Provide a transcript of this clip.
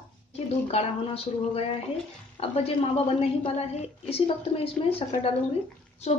ये दूध गाढ़ा होना शुरू हो गया है। अब ये मावा बनने ही वाला है। इसी वक्त मैं इसमें शक्कर डालूंगी।